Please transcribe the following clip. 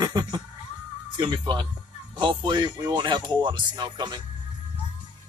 It's going to be fun. Hopefully we won't have a whole lot of snow coming.